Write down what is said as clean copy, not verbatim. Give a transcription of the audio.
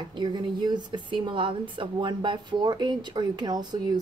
You're going to use a seam allowance of 1 by 4 inch, or you can also use